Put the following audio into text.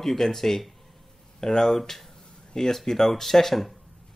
You can say route ASP route session.